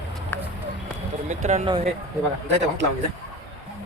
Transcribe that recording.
तर मित्रांनो, हे हे बघा, जायचं हात लावून जा.